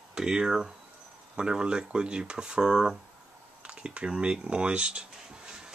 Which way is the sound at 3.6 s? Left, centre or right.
Right.